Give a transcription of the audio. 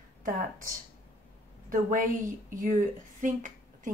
That the way you think